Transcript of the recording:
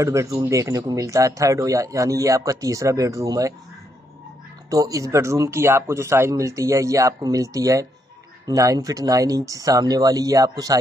Bedroom देखने को मिलता है। थर्ड यानी ये आपका तीसरा बेडरूम है। तो इस बेडरूम की आपको जो साइज़ मिलती है ये आपको मिलती है 9 फीट 9 इंच सामने वाली ये आपको साइज।